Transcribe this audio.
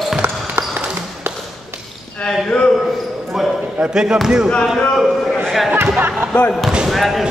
Hey, new. I pick up new. Done.